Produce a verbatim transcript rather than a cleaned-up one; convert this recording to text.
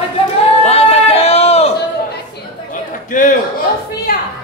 Vai, Takeo! Vai, Takeo! Confia!